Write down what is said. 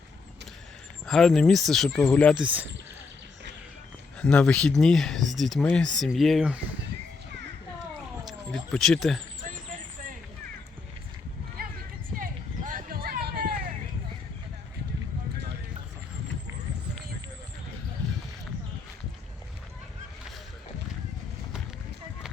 Гарне місце, щоб прогулятись на вихідні з дітьми, з сім'єю, відпочити.